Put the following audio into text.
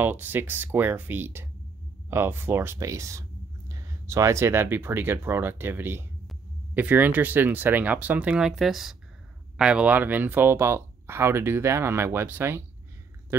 About 6 square feet of floor space. So I'd say that'd be pretty good productivity. If you're interested in setting up something like this, I have a lot of info about how to do that on my website.